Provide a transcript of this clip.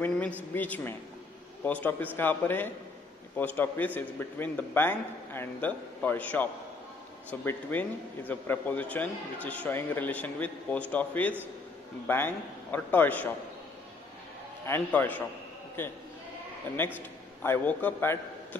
Means बीच में. Post office कहाँ पर है? Post office is between the bank and the toy shop. So between is a preposition which is showing relation with post office, bank or toy shop and toy shop. Okay. The next, I woke up at